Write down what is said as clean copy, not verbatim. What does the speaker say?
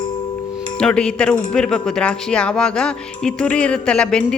ನೋಡಿರಿ, ಈ ಥರ ಉಬ್ಬಿರಬೇಕು ದ್ರಾಕ್ಷಿ. ಆವಾಗ ಈ ತುರಿ ಇರುತ್ತಲ್ಲ, ಬೆಂದಿ.